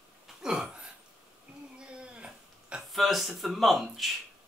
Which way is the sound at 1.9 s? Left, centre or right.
Centre.